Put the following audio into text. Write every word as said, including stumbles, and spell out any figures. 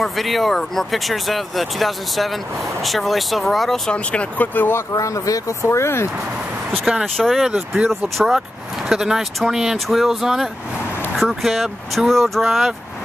More video or more pictures of the two thousand seven Chevrolet Silverado, so I'm just gonna quickly walk around the vehicle for you and just kinda show you this beautiful truck. It's got the nice twenty inch wheels on it, crew cab, two-wheel drive.